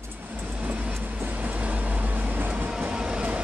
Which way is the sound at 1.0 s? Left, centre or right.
Right.